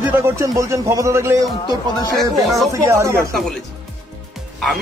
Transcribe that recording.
করছেন, বলছেন ক্ষমতা থাকলে উত্তরপ্রদেশে বেনারসে গিয়ে হারিয়ে আসে। বলেছি। আমি।